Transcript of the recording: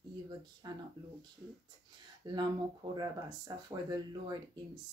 Evil cannot locate. Lamo Korabasa, for the Lord himself.